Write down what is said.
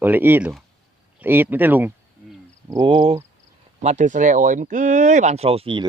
ละเอียดเลย ละเอียดไม่ได้ลุง โอ้ มาเธอแสดงอ้อยมันเกยบ้านเสาสีเลย